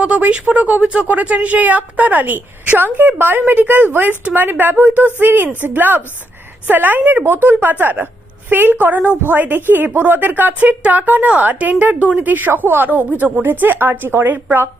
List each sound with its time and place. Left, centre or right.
0.0 s speech: right